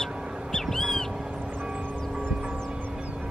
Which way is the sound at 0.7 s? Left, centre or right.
Centre.